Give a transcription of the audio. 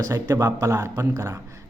साहित्य बाप्पाला अर्पण करा.